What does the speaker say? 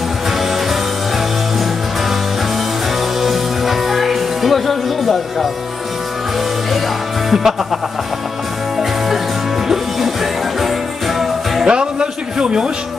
Hoe lang zou ze zon blijven gaan? Ja, wat een leuk stukje film, jongens.